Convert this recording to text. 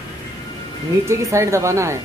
नीचे की साइड दबाना है।